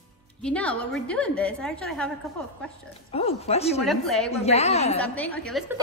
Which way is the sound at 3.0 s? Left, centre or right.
Centre.